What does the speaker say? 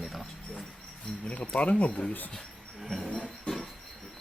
얘네가 빠른 건 모르겠어.